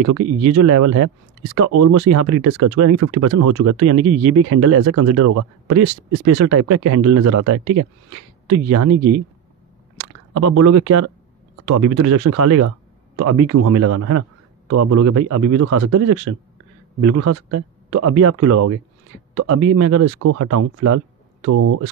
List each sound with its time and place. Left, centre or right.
0.0 s speech: right
10.3 s speech: right